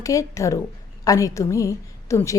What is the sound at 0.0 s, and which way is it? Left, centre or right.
A woman's voice, centre.